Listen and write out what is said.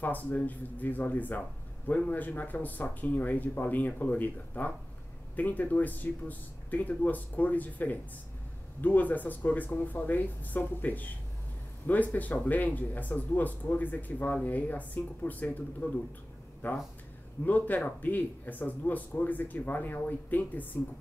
Fácil da gente visualizar. Vou imaginar que é um saquinho aí de balinha colorida, tá? 32 tipos, 32 cores diferentes. Duas dessas cores, como eu falei, são para o peixe. No Special Blend, essas duas cores equivalem aí a 5% do produto, tá? No Therapy, essas duas cores equivalem a 85%.